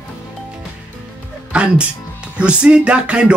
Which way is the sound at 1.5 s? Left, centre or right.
Centre.